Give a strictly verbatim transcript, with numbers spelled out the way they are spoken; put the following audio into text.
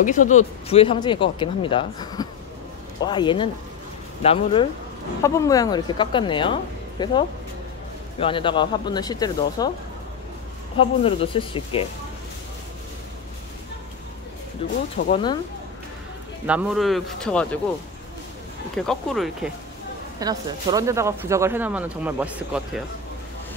여기서도 부의 상징일 것 같긴 합니다. 와, 얘는 나무를 화분 모양으로 이렇게 깎았네요. 그래서 이 안에다가 화분을 실제로 넣어서 화분으로도 쓸 수 있게. 그리고 저거는 나무를 붙여가지고 이렇게 거꾸로 이렇게 해놨어요. 저런 데다가 부작을 해놓으면 정말 멋있을 것 같아요.